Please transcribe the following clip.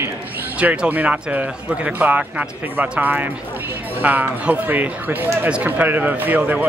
Jerry told me not to look at the clock, not to think about time. Hopefully, with as competitive a field it